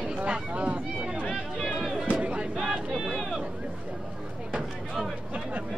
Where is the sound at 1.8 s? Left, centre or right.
Centre.